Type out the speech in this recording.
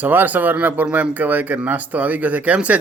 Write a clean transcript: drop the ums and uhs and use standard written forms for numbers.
સવાર સવારના પરમાં એમ કહેવાય કે નાસ્તો આવી ગયો છે. કેમ છે?